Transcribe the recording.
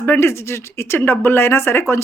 Husband ఇచ్చిన డబ్బులు అయినా సరే కొంచెం.